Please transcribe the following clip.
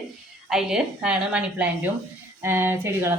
അതിൽ ആണ് മണി പ്ലാന്റും ചെടികളൊക്കെ.